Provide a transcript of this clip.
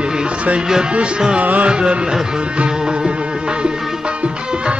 سيد سار لهندو.